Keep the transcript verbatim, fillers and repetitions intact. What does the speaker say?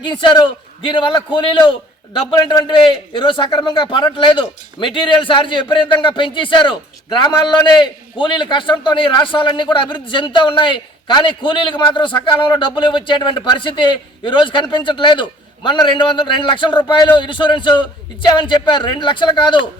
తగ్గించారు. దీనివల్ల కూలీలు డబ్బులు అనేటువంటివి ఈరోజు సక్రమంగా పడట్లేదు. మెటీరియల్ ఛార్జీ విపరీతంగా పెంచేశారు. గ్రామాల్లోనే కూలీలు కష్టంతో రాష్ట్రాలన్నీ కూడా అభివృద్ధి చెందుతూ ఉన్నాయి. కానీ కూలీలకు మాత్రం సకాలంలో డబ్బులు వచ్చేటువంటి పరిస్థితి ఈరోజు కనిపించట్లేదు. మొన్న రెండు వందల రెండు లక్షల రూపాయలు ఇన్సూరెన్స్ ఇచ్చామని చెప్పారు. రెండు లక్షలు కాదు.